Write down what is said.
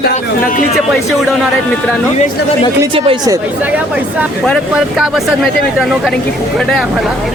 नकलीचे पैसे उडवणार आहेत मित्रांनो. नकलीचे पैसे आहेत. पैसा घ्या पैसा. परत परत का बसत माहितीये मित्रांनो? कारण की फुकट आहे आम्हाला.